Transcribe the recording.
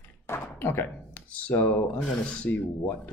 Okay, so I'm going to see what